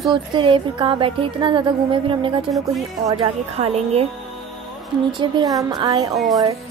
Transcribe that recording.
सोचते रहे, फिर कहाँ बैठे, इतना ज़्यादा घूमे, फिर हमने कहा चलो कहीं और जाके खा लेंगे। नीचे फिर हम आए और।